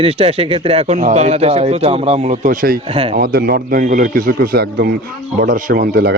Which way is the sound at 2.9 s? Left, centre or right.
Right.